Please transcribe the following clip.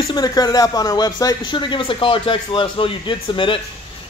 Submit a credit app on our website. Be sure to give us a call or text to let us know you did submit it.